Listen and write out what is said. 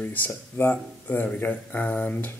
Reset that. There we go. And